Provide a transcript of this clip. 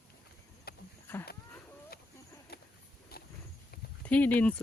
ค่ะ ที่ดิน